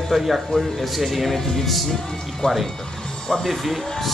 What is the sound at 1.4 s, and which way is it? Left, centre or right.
Music, centre.